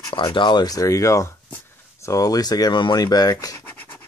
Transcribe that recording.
$5, there you go. So at least I get my money back.